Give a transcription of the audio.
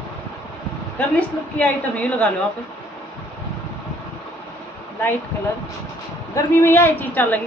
Girlish look की item ये लगा लो आप, लाइट कलर, गर्मी में यही चीज चल लगी।